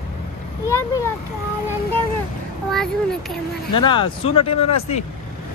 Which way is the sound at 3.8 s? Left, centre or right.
Centre.